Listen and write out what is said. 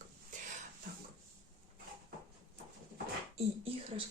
Так. І іграшка.